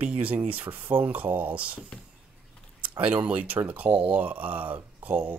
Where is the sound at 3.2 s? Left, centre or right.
Right.